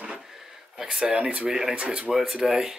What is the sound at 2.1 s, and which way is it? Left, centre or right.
Speech, centre.